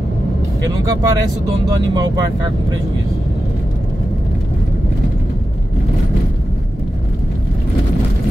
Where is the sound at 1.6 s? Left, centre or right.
Centre.